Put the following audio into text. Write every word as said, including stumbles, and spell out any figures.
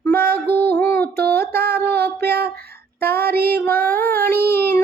માગું હું તો તારો પ્યાર, તારી વાણી.